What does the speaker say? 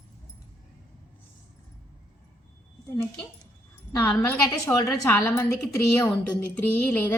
తనకి నార్మల్గా అయితే షోల్డర్ చాలామందికి 3 ఉంటుంది, 3 లేదా.